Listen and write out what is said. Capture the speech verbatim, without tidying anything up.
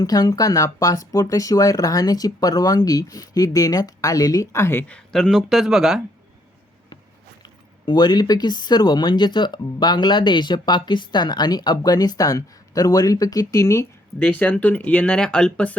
अल्पसंख्याकांना पासपोर्टशिवाय राहण्याची परवानगी ही देण्यात आलेली आहे. तर नुकतंच बघा, वरीलपैकी सर्व म्हणजेच बांगलादेश, पाकिस्तान आणि अफगाणिस्तान, तर वरीलपैकी तिन्ही देशांतून येणाऱ्या अल्पसंख्याक.